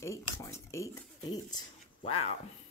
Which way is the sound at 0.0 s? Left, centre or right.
Centre.